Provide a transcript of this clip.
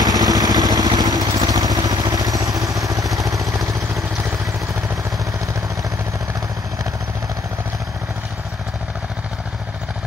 (no speech)